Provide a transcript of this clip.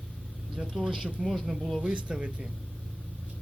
Для того, щоб можна було виставити.